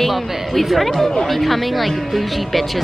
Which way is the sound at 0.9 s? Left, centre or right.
Centre.